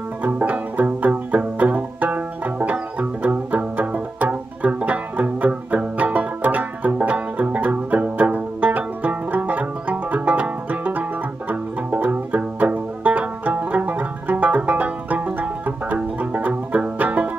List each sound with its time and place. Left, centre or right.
0.2 s music: right